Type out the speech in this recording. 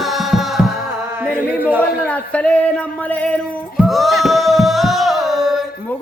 నేను మీ మొగళ్ళను అస్సలే నమ్మలేను.